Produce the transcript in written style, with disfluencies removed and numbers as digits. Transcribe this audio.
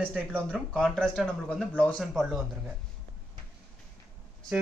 டைப்பில் வந்துடும். கான்ட்ராஸ்ட்டாக நம்மளுக்கு வந்து ப்ளவுஸ் அண்ட் பல்லு வந்துருங்க. ஸோ.